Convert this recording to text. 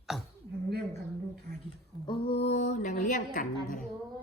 นั่งเรียงกันอยู่ถ่ากินข้าว โอ้ นั่งเรียงกันพะนะ